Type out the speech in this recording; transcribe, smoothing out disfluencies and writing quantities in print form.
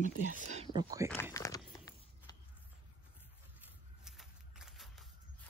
With this real quick.